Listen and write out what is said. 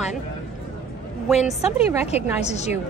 When somebody recognizes you,